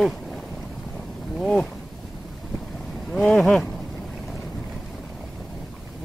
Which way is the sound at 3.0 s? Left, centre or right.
Centre.